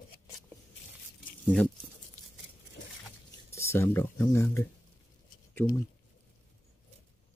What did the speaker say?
นี่ครับ สามดอกงามๆ เลย จุ่มมัน